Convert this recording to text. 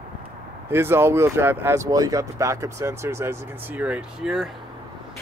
It is all-wheel drive as well. You got the backup sensors, as you can see right here.